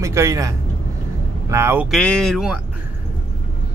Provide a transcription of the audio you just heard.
Cây này là ok đúng không ạ?